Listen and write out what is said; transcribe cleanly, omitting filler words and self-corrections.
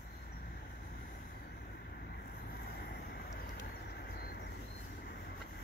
(no speech)